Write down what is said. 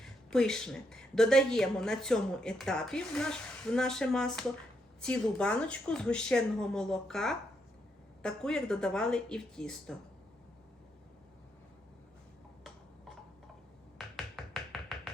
Пишне. Додаємо на цьому етапі в наше масло цілу баночку згущеного молока, таку, як додавали і в тісто.